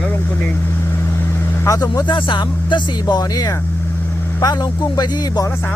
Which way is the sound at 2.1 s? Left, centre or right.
Left.